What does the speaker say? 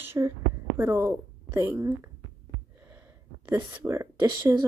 Little thing. This where dishes.